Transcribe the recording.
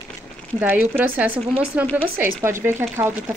Daí o processo eu vou mostrando pra vocês. Pode ver que a calda tá